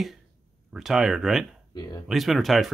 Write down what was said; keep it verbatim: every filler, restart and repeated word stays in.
Retired, right? Yeah. Well, he's been retired for